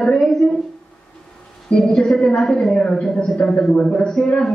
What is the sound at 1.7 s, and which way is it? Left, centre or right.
A woman's voice, centre.